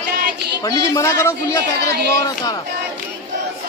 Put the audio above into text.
पंडित जी मना करो, फुलिया फेंक रहे, धुआं हो रहा सारा।